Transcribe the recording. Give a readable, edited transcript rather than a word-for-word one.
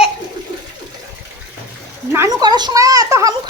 নানু করার সময় এত হামু।